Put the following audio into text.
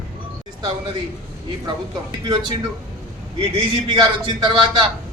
ఇస్తా ఉన్నది ఈ ప్రభుత్వం. డీజీపీ వచ్చిండు. ఈ డీజీపీ గారు వచ్చిన తర్వాత.